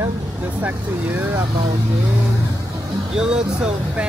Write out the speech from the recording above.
Just talk to you about things. You look so.